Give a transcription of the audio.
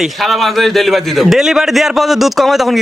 সারা Bangladesh delivery দিয়ে দেবো। Delivery দেওয়ার পর যদি দুধ কম হয় তখন কি?